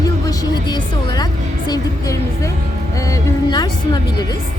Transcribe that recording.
Yılbaşı hediyesi olarak sevdiklerimize ürünler sunabiliriz.